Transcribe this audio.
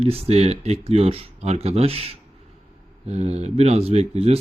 Listeye ekliyor arkadaş. Biraz bekleyeceğiz.